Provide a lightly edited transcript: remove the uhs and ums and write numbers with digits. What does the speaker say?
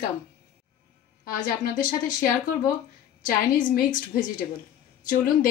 আজ আপনাদের সাথে শেয়ার করব Chinese mixed vegetable. চলুন।